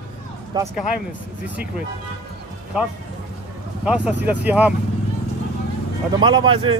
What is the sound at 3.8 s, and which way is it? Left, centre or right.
Speech, centre.